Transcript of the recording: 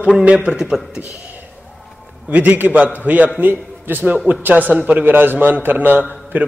पुण्य प्रतिपत्ति विधि की बात हुई अपनी, जिसमें उच्चासन पर विराजमान करना, फिर